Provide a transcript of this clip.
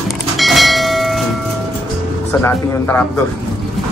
Buksan natin yung trapdoor.